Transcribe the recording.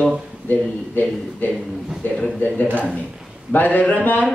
Del derrame. Va a derramar.